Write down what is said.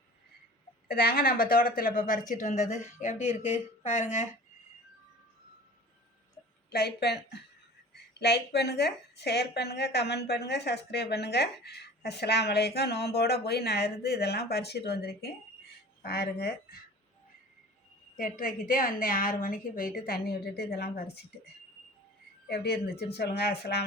இதாங்க நம்ம தோட்டத்தில் இப்போ பறிச்சிட்டு வந்தது. எப்படி இருக்குது பாருங்கள். லைக் பண்ணுங்கள், ஷேர் பண்ணுங்கள், கமெண்ட் பண்ணுங்கள், சப்ஸ்கிரைப் பண்ணுங்கள். அஸ்ஸலாமு அலைக்கும். நோம்போடு போய் நான் இருந்து இதெல்லாம் பறிச்சுட்டு வந்திருக்கேன் பாருங்கள். 8:30க்கிட்டே வந்தேன். 6 மணிக்கு போயிட்டு தண்ணி விட்டுட்டு இதெல்லாம் பறிச்சுட்டு எப்படி இருந்துச்சுன்னு சொல்லுங்கள். அஸ்ஸலாமு.